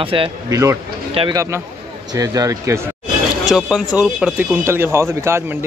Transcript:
से आए? बिलोट। क्या बिका अपना? 6081। 5400 प्रति क्विंटल के भाव से बिका आज मंडी।